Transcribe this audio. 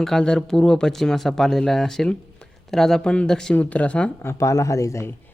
काल जर पूर्व पश्चिम असा पाला दिला असेल तर आज आपण दक्षिण उत्तर असा पाला हा द्यायचा आहे.